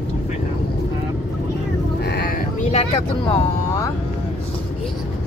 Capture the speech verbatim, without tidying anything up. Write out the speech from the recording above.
ไปหาหมอครับ อ่ามีนัดกับคุณหมอ